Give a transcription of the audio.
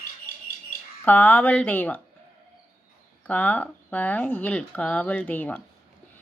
காவல் தெய்வம். கா வ இல் காவல் தெய்வம்.